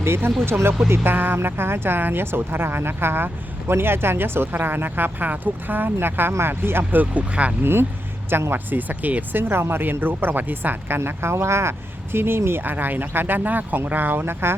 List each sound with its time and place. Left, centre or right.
0.0 s speech: right
7.0 s speech: right
7.6 s speech: right
8.5 s speech: right
9.4 s speech: right
12.1 s speech: right